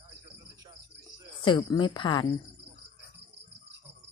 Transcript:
เสิร์ฟไม่ผ่าน